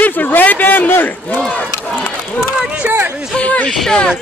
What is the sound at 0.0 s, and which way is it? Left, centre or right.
Speech, left.